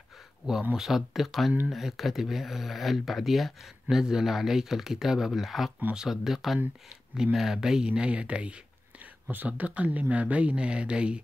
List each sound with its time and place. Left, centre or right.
0.7 s speech: centre; by 8.5 s right
9.3 s speech: right